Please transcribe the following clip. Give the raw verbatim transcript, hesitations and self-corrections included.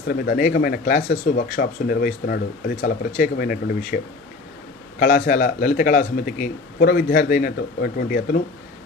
మీద అనేకమైన classes, workshops నిర్వహిస్తున్నాడు. అది చాలా ప్రత్యేకమైనటువంటి విషయం. కళాశాల లలిత కళా సమితికి పూర్వ విద్యార్థి అయినటువంటి అతను.